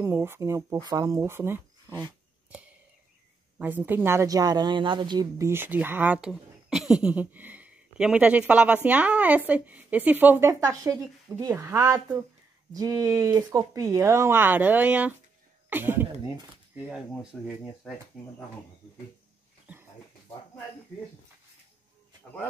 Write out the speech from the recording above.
Mofo, que nem o povo fala mofo, né? Ó. Mas não tem nada de aranha, nada de bicho, de rato. Tinha muita gente que falava assim, ah, esse forro deve estar cheio de rato, de escorpião, aranha. Nada é limpo, tem algumas sujeirinhas sai em cima da roupa, porque aí por baixo não é difícil. Agora.